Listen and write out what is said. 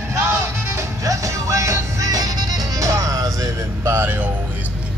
Just you wait and see. Why is everybody always